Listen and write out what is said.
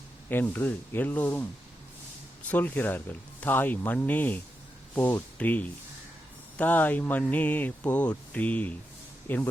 என்று எல்லோரும் சொல்கிறார்கள். தாய் மண்ணே போற்றி, தாய் மண்ணே போற்றி என்பது.